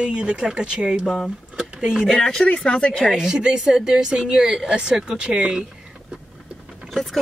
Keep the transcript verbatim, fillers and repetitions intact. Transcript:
You look like a cherry bomb. They, you look, It actually smells like cherry. Actually, they said they're saying you're a circle cherry. Let's go.